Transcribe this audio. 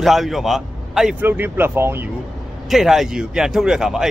ထားပြီးတော့မှအဲ့ floating platform ကြီးကိုထည့်ထားတဲ့ရေကိုပြန်ထုတ်တဲ့အခါမှာအဲ့